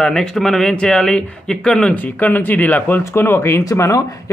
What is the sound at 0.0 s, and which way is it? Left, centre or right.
Speech, centre.